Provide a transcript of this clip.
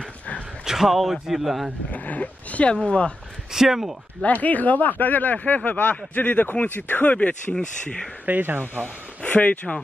超级蓝。羡慕吗？羡慕。来黑河吧，大家来黑河吧，这里的空气特别清新，非常好，非常。